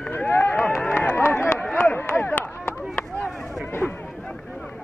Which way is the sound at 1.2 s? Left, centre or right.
Left.